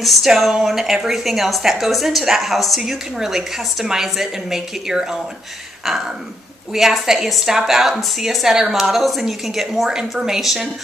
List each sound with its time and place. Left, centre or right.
0.0 s a woman's voice: centre